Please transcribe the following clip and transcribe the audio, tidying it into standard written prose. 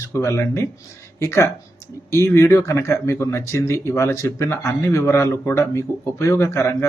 తీసుకువెళ్ళండి. ఇక ఈ వీడియో కనుక మీకు నచ్చింది, ఇవాళ చెప్పిన అన్ని వివరాలు కూడా మీకు ఉపయోగకరంగా.